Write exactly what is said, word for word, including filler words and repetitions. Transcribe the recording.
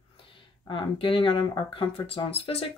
Um, getting out of our comfort zones physically.